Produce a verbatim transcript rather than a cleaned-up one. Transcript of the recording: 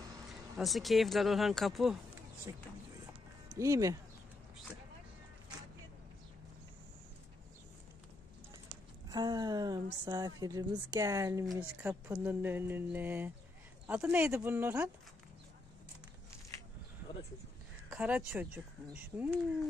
Nasıl keyifler Orhan Kapı? Çekme videoyu. İyi mi? Güzel. Aa, misafirimiz gelmiş kapının önüne. Adı neydi bunun Orhan? Kara çocuk. Kara çocukmuş. Hmm.